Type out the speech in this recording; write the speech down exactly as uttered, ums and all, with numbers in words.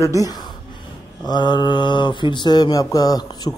और फिर से मैं आपका शुक्र।